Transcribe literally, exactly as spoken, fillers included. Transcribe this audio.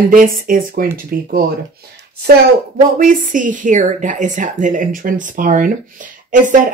And this is going to be good. So what we see here that is happening and transpiring is that